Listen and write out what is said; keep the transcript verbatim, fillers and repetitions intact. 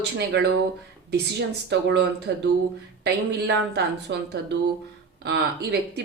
ಯೋಚನೆಗಳು, decisions ತಗೊಳ್ಳೋವಂಥದ್ದು, time ಇಲ್ಲ ಅಂತ ಅನಿಸುವಂಥದ್ದು, ಈ ವ್ಯಕ್ತಿ.